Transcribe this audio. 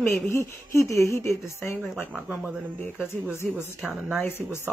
He did the same thing like my grandmother and them did, because he was kind of nice. He was soft.